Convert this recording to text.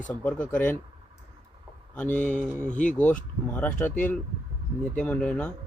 संपर्क करेन आणि ही गोष्ट महाराष्ट्रातील नेते मंडळींना.